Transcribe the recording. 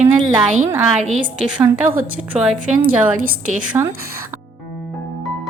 Line. আর এই স্টেশনটা হচ্ছে টয় ট্রেন যাওয়ারই স্টেশন।